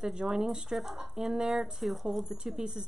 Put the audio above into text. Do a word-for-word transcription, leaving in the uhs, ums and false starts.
The joining strip in there to hold the two pieces.